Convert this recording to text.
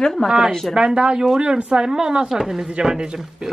Mı arkadaşlarım? Hayır, ben daha yoğuruyorum slime'ımı, ondan sonra temizleyeceğim anneciğim.